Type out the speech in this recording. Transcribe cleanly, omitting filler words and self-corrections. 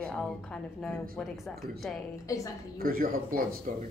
I'll kind of know what exact day. Exactly. Because you have bloods done.